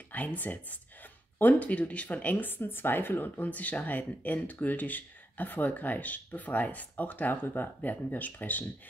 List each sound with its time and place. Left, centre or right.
0.1 s speech: left